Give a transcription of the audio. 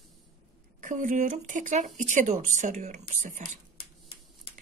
Kıvırıyorum. Tekrar içe doğru sarıyorum bu sefer.